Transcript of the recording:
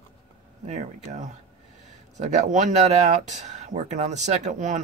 There we go. So I got one nut out, working on the second one.